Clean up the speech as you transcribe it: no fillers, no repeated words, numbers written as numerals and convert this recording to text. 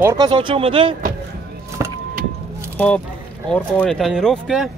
Orqasi ochiqmidi? Xo'p, orqa oyna tonirovka.